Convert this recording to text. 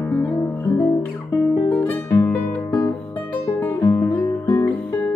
(no speech)